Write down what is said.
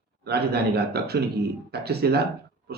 రాజధానిగా తక్షునికి తక్షశిల,